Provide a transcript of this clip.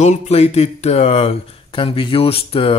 Gold-plated can be used